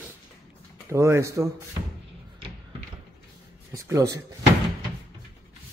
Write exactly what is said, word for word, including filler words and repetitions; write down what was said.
Todo esto es closet.